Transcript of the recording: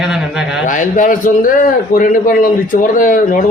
Royal palace ఉంది, Korean పనులు ఉంది. చివరిది.